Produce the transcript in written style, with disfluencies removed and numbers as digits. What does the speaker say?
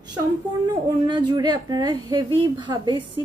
সম্পূর্ণ ওড়না জুড়ে আপনারা হেভি ভাবে।